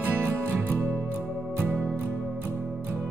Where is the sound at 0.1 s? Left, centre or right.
Right.